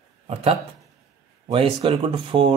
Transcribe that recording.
অর্থাৎ y square equal to 4।